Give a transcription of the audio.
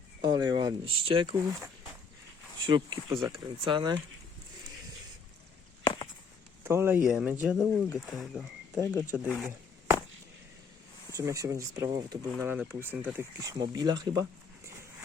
Olej ładnie ściekł. Śrubki pozakręcane. To lejemy dziadugę tego dziadygę. Zobaczymy, jak się będzie sprawował. To był nalany półsyntetyk jakiś mobila chyba.